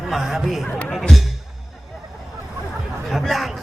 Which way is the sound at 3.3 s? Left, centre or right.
Centre.